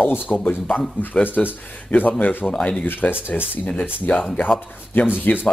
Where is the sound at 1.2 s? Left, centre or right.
Left.